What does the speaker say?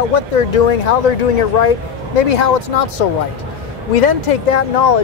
What they're doing, how they're doing it right, maybe how it's not so right. We then take that knowledge.